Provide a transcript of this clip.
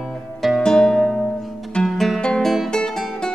(no speech)